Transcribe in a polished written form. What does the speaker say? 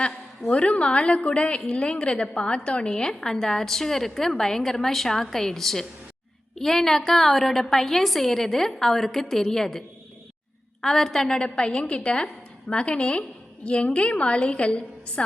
ஒரு மாலை கூட இல்லைங்கிறத பார்த்தோன்னே அந்த அர்ச்சகருக்கு பயங்கரமாக ஷாக் ஆயிடுச்சு. ஏன்னாக்கா அவரோட பையன் செய்கிறது அவருக்கு தெரியாது. அவர் தன்னோட பையன்கிட்ட, மகனே, எங்கே மாலைகள்?